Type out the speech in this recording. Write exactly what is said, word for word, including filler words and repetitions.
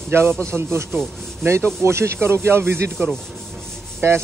जब आप संतुष्ट हो, नहीं तो कोशिश करो कि आप विजिट करो। पैसा।